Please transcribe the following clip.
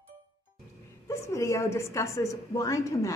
This video discusses why to